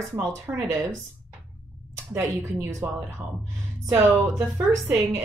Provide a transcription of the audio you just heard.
Some alternatives that you can use while at home. So the first thing